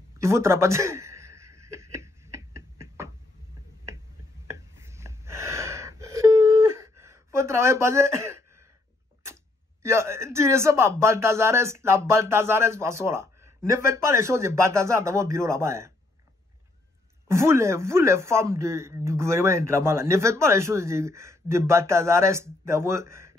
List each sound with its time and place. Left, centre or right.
0.2 s a sound: centre
4.5 s gasp: centre
9.8 s speech: centre
17.3 s speech: centre